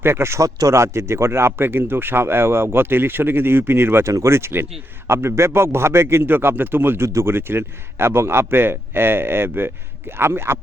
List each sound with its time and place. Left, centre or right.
0.0 s a man's voice: right
4.0 s a man's voice: right